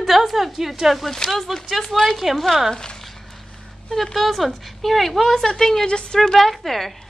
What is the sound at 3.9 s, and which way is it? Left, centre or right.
Speech, centre.